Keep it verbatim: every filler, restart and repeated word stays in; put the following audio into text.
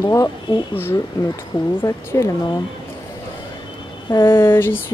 L'endroit où je me trouve actuellement. Euh, j'y suis.